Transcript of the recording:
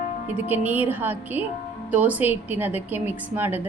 ಇದಕ್ಕೆ ನೀರು ಹಾಕಿ ದೋಸೆ ಹಿಟ್ಟಿನ ಅದಕ್ಕೆ ಮಿಕ್ಸ್ ಮಾಡಿದ್ರೆ.